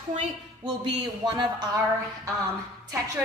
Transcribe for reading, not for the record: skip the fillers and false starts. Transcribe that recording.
Point will be one of our Tetra.